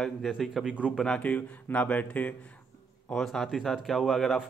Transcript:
जैसे कि कभी ग्रुप बना के ना बैठे। और साथ ही साथ क्या हुआ, अगर आप।